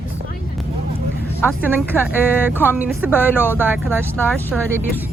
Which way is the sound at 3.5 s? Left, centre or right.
Centre.